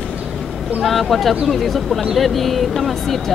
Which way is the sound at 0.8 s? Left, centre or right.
Centre.